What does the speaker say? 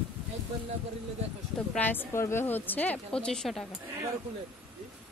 তো প্রাইস পড়বে হচ্ছে 2500 টাকা।